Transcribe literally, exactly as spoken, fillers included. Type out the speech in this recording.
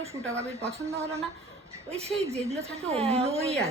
শুটা বাবির পছন্দ হলো না, ওই সেই যেগুলো থাকে ওগুলোই।